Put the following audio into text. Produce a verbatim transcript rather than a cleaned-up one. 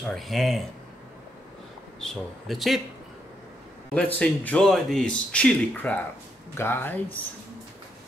Our hand. So that's it. Let's enjoy this chili crab, guys.